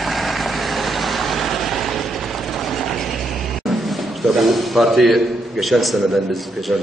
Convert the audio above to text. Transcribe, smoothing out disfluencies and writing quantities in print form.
İşte bu parti geçen seneden biz geçen.